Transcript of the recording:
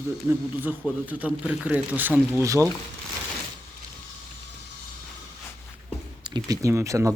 Не буду заходити, там прикрито санвузол. І піднімемося на